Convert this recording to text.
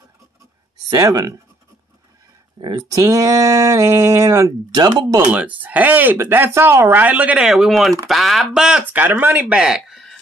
7. There's 10 and a double bullets. Hey, but that's all right. Look at there. We won $5. Got our money back.